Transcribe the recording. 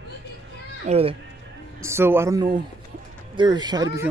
Over there. So I don't know. They're shy to be filmed.